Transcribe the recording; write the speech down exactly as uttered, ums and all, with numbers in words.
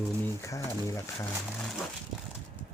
ดูมีค่ามีราคานะ